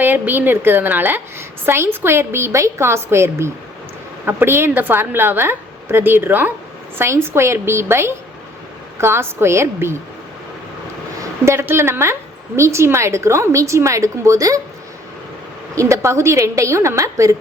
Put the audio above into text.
பின்னு இருக்கிறதுனால sine square B by cos square B. அப்படியே இந்த ஃபார்முலாவை பிரதிடுறோம். Sine square B by cos square B. இந்த இடத்துல நம்ம மீச்சிமா எடுக்கிறோம். மீச்சிமா எடுக்கும்போது இந்த பகுதி ரெண்டையும் நம்ம பெருக்கிறோம்.